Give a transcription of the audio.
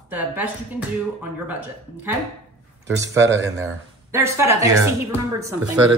The best you can do on your budget, okay? There's feta in there. There's feta there. Yeah. See, he remembered something. The feta.